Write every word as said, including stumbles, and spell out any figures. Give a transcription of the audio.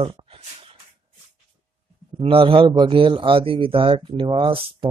नरहर बघेल आदि विधायक निवास।